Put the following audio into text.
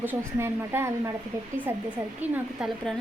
చూస్తున్నాయి అనమాట. అవి మడత పెట్టి సర్దేసరికి నాకు తల ప్రాణం.